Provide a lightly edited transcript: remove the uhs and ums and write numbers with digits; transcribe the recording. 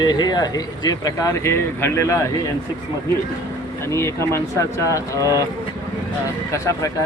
हे आहे जे प्रकार हे घडलेला आहे N6मध्ये आणि एका माणसाचा कशा प्रकारे.